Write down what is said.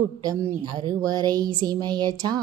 கூட்டம் அருவரை சிமய.